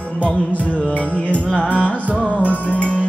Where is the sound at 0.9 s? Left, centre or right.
Left.